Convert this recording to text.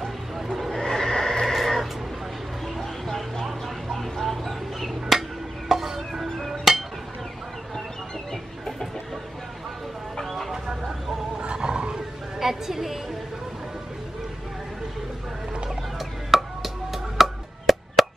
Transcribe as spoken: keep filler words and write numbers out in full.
Add chili.